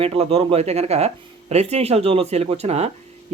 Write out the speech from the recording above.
మీటర్ల దూరంలో అయితే కనుక రెసిడెన్షియల్ జోన్లో సేల్కి వచ్చిన.